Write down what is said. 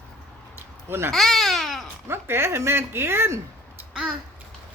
คุณน่ะ มาแกะให้แม่กิน อ่ะ